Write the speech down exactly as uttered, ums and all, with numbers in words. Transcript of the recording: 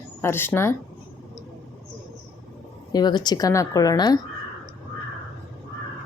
ಅರಿಶಿನ. ಇವಾಗ ಚಿಕನ್ ಹಾಕ್ಕೊಳ್ಳೋಣ.